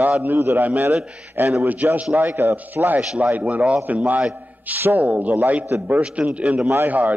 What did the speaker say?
God knew that I meant it, and it was just like a flashlight went off in my soul, the light that burst into my heart.